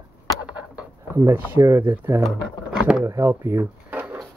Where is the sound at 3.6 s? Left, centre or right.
Right.